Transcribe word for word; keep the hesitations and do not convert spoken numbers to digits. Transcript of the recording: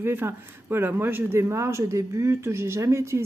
Enfin, voilà, moi je démarre, je débute, j'ai jamais utilisé.